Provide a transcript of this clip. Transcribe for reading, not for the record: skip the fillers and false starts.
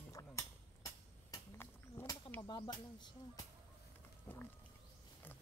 Maganda ka, mababa lang siya.